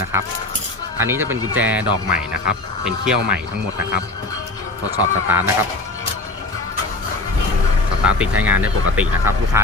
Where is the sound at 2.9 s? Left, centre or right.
Centre.